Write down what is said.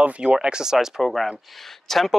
Of your exercise program. Tempo.